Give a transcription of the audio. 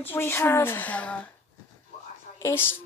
We have a